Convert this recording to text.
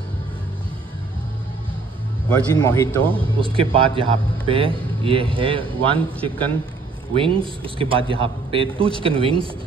Virgin mojito, उसके बाद यहाँ पे ये है 1 चिकन विंग्स, उसके बाद यहाँ पे 2 चिकन विंग्स।